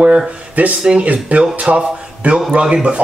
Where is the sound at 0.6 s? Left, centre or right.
Right.